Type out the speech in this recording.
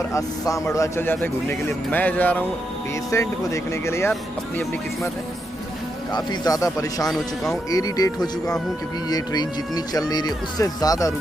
असम अरुणाचल जाते हैं घूमने के लिए। मैं जा रहा हूँ पेशेंट को देखने के लिए। यार अपनी अपनी किस्मत है। काफ़ी ज़्यादा परेशान हो चुका हूँ, इरिटेट हो चुका हूँ, क्योंकि ये ट्रेन जितनी चल नहीं रही उससे ज़्यादा।